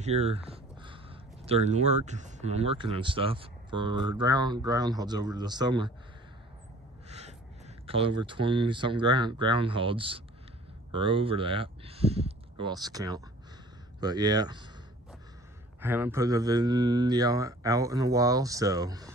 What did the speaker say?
Here during work, when I'm working and stuff for groundhogs over the summer. Caught over 20 something groundhogs or over that. I lost count. But yeah, I haven't put a video out in a while, so.